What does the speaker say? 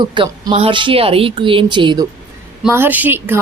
ദുഃഖം മഹർഷിയെ അറിയിക്കുകയും ചെയ്തു. മഹർഷി.